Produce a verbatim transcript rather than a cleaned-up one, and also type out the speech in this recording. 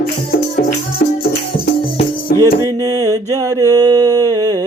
ఎబినేజరే.